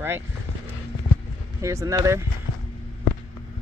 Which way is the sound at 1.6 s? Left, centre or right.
Centre.